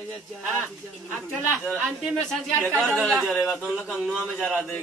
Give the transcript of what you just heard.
हाँ, अब चला अंतिम संस्कार कर घर जरेगा तो लोग कंगनुआ में जरा दे।